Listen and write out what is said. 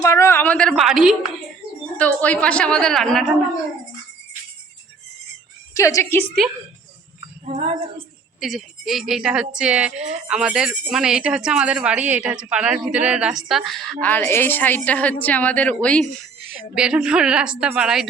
পারো আমাদের বাড়ি, তো ওই পাশে আমাদের রান্না টান্না। কি হচ্ছে কিস্তি? এই যে এইটা হচ্ছে আমাদের, মানে এইটা হচ্ছে আমাদের বাড়ি, এইটা হচ্ছে পাড়ার ভিতরের রাস্তা, আর এই সাইডটা হচ্ছে আমাদের ওই বেরোনোর রাস্তা পাড়ায়।